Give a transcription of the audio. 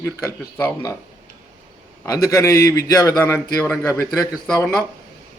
మీరు కల్పిస్తూ ఉన్నారు. అందుకనే ఈ విద్యా విధానాన్ని తీవ్రంగా వ్యతిరేకిస్తూ ఉన్నాం.